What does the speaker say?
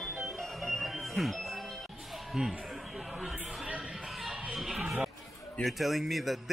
You're telling me that